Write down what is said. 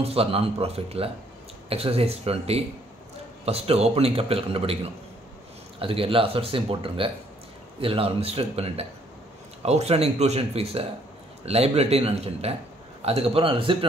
For நான் ப்ராஃபிட்டில் exercise 20 first opening capital கண்டுபிடிக்கணும். அதுக்கு எல்லா அசட்ஸையும் போட்டுருங்க. இதில் நான் ஒரு மிஸ்டேக் பண்ணிட்டேன். அவுட்ஸ்டாண்டிங் டியூஷன் ஃபீஸை லைபிலிட்டின்னு நினச்சிட்டேன். அதுக்கப்புறம் ரிசிப்ட்.